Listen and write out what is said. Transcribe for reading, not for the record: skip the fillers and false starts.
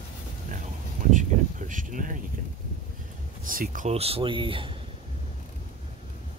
Now, once you get it pushed in there, you can see closely.